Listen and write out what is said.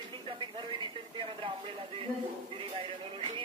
Topic ধরো, এই recently আমাদের আমব্রেলা যে দিদি ভাইরাল হলো, সেই।